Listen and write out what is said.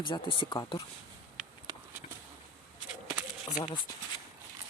Взяти сікатор. Зараз.